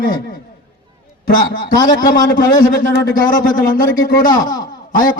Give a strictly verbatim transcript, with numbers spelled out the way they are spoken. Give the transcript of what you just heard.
ప్ర- కార్యక్రమాన్ని ప్రవేశపెట్టినటువంటి గౌరవ పెద్దలందరికీ కూడా ఆ యొక్క.